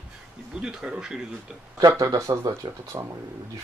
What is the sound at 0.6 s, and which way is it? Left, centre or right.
Speech, centre.